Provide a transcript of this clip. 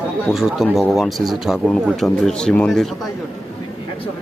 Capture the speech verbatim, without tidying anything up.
পুরুষোত্তম ভগবান শ্রী শ্রী ঠাকুর অনুকূলচন্দ্রের শ্রীমন্দির।